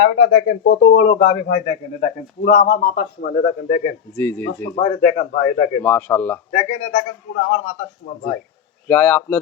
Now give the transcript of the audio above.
গাভিটা দেখেন কত বড় গাভি ভাই, দেখেন দেখেন পুরো আমার মাথার সমান, দেখেন দেখেন। জি জি জি। বাইরে দেখেন ভাই, দেখেন। মাশাআল্লাহ। দেখেন দেখেন পুরো আমার মাথার সমান ভাই। প্রায় আপনার।